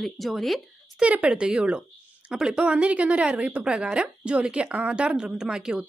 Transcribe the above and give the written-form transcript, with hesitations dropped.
ജോലിയിൽ സ്ഥിരപ്പെടുത്തുകയുള്ളൂ. അപ്പോൾ ഇപ്പോൾ വന്നിരിക്കുന്ന ഒരു അറിയിപ്പ് പ്രകാരം ജോലിക്ക് ആധാർ നിർബന്ധമാക്കിയ.